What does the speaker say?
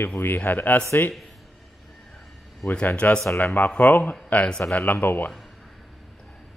If we had acid, we can just select macro and select number 1.